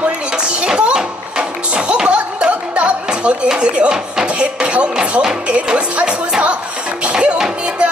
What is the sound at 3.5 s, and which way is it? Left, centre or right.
Speech, right.